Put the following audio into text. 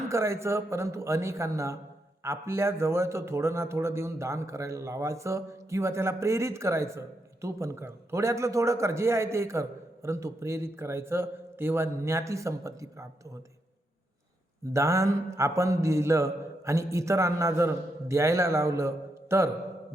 करायचं, परंतु अनेकांना आपल्या जवळचं थोडं ना थोडं देऊन दान करायला लावायचं किंवा त्याला प्रेरित करायचं, तू पण कर, थोड्यातलं थोडं कर, जे आहे ते कर, परंतु प्रेरित करायचं, तेव्हा ज्ञाती संपत्ती प्राप्त होते. दान आपण दिलं आणि इतरांना जर द्यायला लावलं तर.